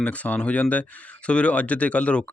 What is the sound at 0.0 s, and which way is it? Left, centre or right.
Speech, left.